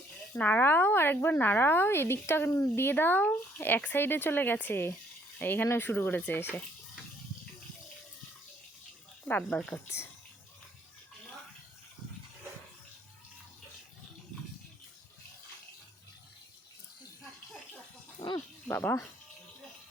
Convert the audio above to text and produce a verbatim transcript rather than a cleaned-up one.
নাড়াও, আর একবার নাড়াও, এদিকটা দিয়ে দাও। এক সাইডে চলে গেছে, এখানেও শুরু করেছে এসে দাঁত বার করছে। বাবা।